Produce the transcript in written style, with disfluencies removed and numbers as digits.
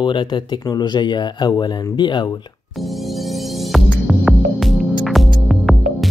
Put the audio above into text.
التكنولوجية أولا بأول.